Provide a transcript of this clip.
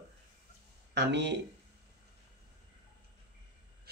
আমি।